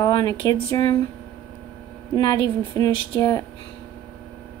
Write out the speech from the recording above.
On a kid's room. Not even finished yet.